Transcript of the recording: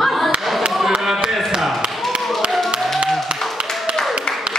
Одеса.